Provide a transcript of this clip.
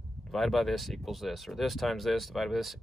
divided by this equals this, or this times this divided by this.